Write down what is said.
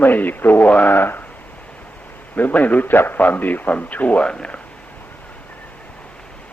ไม่กลัว หรือไม่รู้จักความดีความชั่วเนี่ย